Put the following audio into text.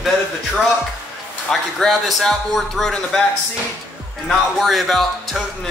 Bed of the truck. I could grab this outboard, throw it in the back seat, and not worry about toting.